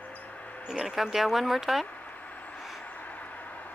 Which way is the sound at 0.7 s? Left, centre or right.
Centre.